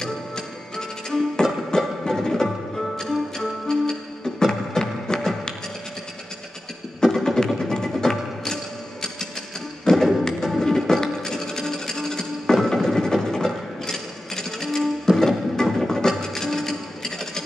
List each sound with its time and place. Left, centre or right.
0.0 s music: centre
7.4 s music: centre
9.8 s music: centre
15.9 s music: centre